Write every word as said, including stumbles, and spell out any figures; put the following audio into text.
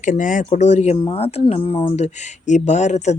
ನ್ಯಾಯ ಕೊಡುವವರಿಗೆ ಮಾತ್ರ ನಮ್ಮ ಒಂದು ಈ ಭಾರತ.